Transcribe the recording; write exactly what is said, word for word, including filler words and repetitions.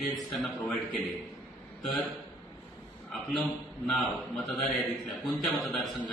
त्यांना प्रोव्हाइड केले तर आपलं नाव मतदार यादीतल्या कोणत्या मतदारसंघात.